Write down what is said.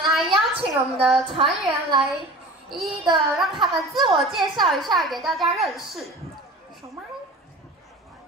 来邀请我们的团员来一一的让他们自我介绍一下，给大家认识。手麦。